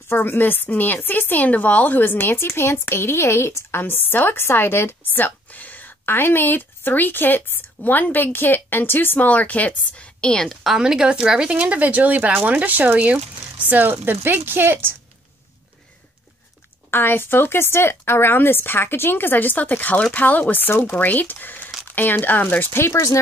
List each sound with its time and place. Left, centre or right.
0.1 s speech: left; by 10.6 s centre
10.6 s speech: centre; by 15.0 s right
16.9 s speech: left
22.8 s speech: left